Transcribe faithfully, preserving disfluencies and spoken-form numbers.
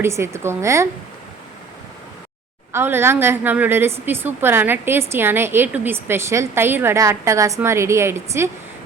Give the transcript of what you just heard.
பொடி சேர்த்துக்கோங்க. அவ்வளோதாங்க, நம்மளோட ரெசிபி சூப்பரான டேஸ்டியான A to be special தயிர் வடை அட்டகாசமாக ரெடி ஆயிடுச்சு.